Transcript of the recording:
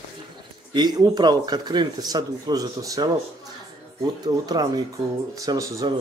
I upravo kad krenete sad u kroz to selo, u Travniku, selo se zove.